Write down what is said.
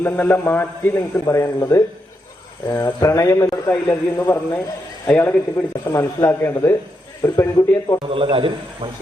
നിന്നെല്ലാം മാറ്റി നിങ്ങൾക്ക് പറയാനുള്ളത്, പ്രണയം എന്നൊക്കെ I love you എന്ന് പറഞ്ഞ് അയാളെ കെട്ടിപ്പിടിച്ച്, പക്ഷെ മനസ്സിലാക്കേണ്ടത് ഒരു പെൺകുട്ടിയെ തൊട്ടുള്ള കാര്യം.